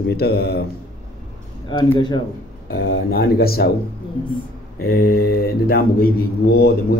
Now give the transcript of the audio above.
Mĩtaga Ann Gachau. Na Ann Gacau. Nĩ ndamũgeithia inyuothe mwĩ.